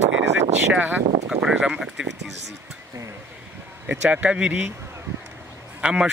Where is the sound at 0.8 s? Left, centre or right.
Right.